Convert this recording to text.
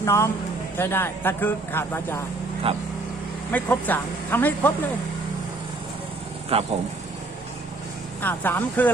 น้อมใช้ได้แต่คือขาดวาจา ครับ ไม่ครบสามทำให้ครบเลย ครับผม สามคือ